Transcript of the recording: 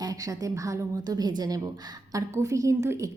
একসাথে ভালো মতো ভেজে নেব। আর কফি কিন্তু।